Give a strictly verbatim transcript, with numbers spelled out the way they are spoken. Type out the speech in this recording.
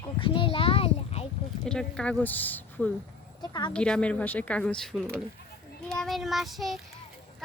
ওখানে লাল আর এটা কাগজ ফুল, এটা কাগজ। গ্রামের ভাষায় কাগজ ফুল বলে। গ্রামের মাসে।